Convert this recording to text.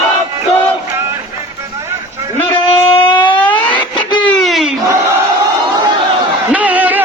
নারে তাকবীর! নারে।